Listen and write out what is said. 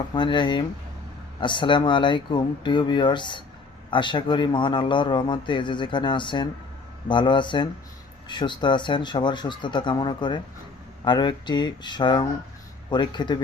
রহমান রহিম। আসসালামু আলাইকুম প্রিয় ভিউয়ার্স, আশা করি মহান আল্লাহর রহমতে যে যেখানে আছেন ভালো আছেন, সুস্থ আছেন। সবার সুস্থতা কামনা করে আরও একটি স্বয়ং পরীক্ষিত।